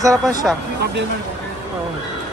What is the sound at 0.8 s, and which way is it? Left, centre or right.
Speech, right.